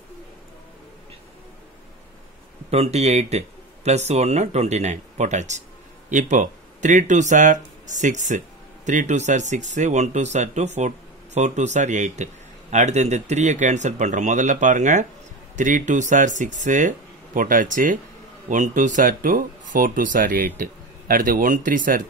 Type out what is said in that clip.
28 plus 1 29 போட்டாச்சு. இப்போ 3 2 are 6, 3 2 are 6, 1 2 are 2, 4 2 are 8. அடுத்து இந்த 3யை கேன்சல் பண்ணுறோம். முதல்ல பாருங்க, 3 2 are 6 போட்டாச்சு, 1 2 are 2, 4 2 are 8. அடுத்து 1 3 are.